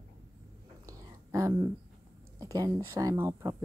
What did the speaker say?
Again, same old problem.